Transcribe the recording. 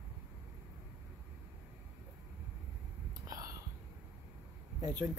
I drink.